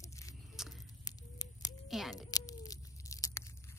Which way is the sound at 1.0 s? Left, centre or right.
Centre.